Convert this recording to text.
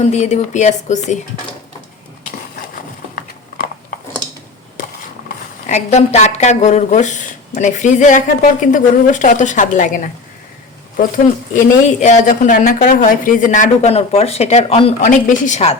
দিয়ে দেবো পেঁয়াজ কুচি। একদম টাটকা গরুর গোশ, মানে ফ্রিজে রাখার পর কিন্তু গরুর গোশটা অত স্বাদ লাগে না। প্রথম এনেই যখন রান্না করা হয় ফ্রিজে না ঢুকানোর পর সেটার অনেক বেশি স্বাদ।